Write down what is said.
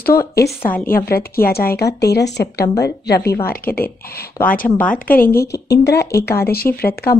तो इस साल यह व्रत किया जाएगा 13 सितंबर रविवार के दिन। तो आज हम बात करेंगे कि इंदिरा एकादशी व्रत का